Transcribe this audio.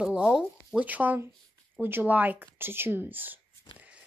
Below, which one would you like to choose?